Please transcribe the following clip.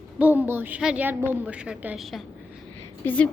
Bomboş. Her yer bomboş arkadaşlar. Bizim